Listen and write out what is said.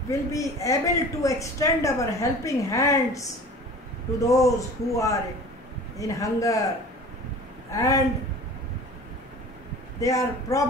Will be able to extend our helping hands to those who are in hunger and they are problems.